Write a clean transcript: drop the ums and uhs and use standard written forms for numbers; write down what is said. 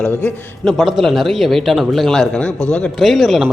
அளவுக்கு இன்னும் படத்தில் நிறைய வெயிட்டான வில்லங்களாக இருக்காங்க. பொதுவாக ட்ரெய்லரில் நம்ம